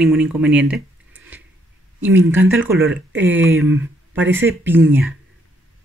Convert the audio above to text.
Ningún inconveniente. Y me encanta el color. Parece piña.